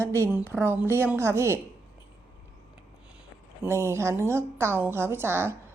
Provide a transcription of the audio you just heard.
ดินพร้อมเลี่ยมค่ะพี่ นี่ค่ะเนื้อเก่าค่ะพี่จ๋า